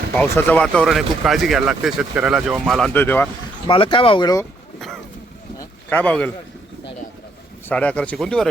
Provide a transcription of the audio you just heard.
पावसाचं वातावरण आहे, खूप काळजी घ्यायला लागते शेतकऱ्याला जेव्हा माल आणतोय तेव्हा. मालक, काय भाव गेलो? काय भाव गेलो? 11.5. 1150. कोणती?